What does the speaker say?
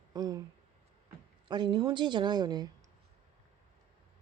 うん。あれ、日本人じゃないよね。